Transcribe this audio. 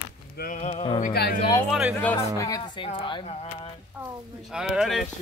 Wait, guys, you all want to go swing at the same time? Oh my. All right, ready?